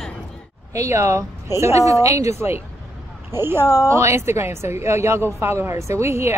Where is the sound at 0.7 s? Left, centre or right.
Right.